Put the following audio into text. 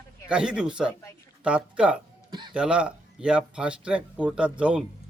काही दिवसात तात्काळ त्याला या फास्ट ट्रॅक कोर्टात जाऊन.